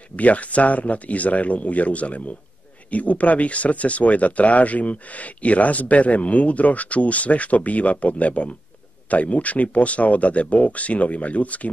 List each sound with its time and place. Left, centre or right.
0.1 s speech: left